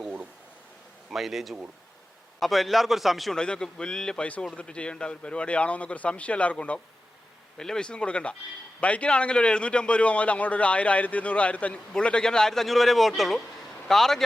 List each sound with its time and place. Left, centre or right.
1.1 s a man's voice: centre
3.3 s a man's voice: centre